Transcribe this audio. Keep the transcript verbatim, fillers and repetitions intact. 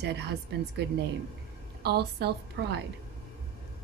Dead husband's good name. All self-pride.